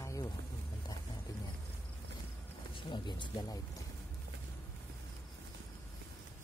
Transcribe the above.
Tayo, puntahan natin yan. So, against the light.